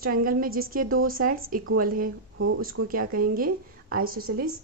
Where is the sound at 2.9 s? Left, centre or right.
Right.